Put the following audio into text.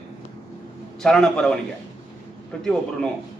ಚಾರಣ ಪರವಾನಿಗೆ ಪ್ರತಿಯೊಬ್ಬರೂ.